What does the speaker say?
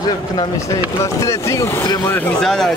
Na myślenie, tu masz tyle trików, które możesz mi zadać.